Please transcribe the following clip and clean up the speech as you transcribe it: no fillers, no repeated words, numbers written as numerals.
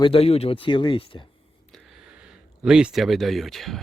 Видають оці листя. Листя видають.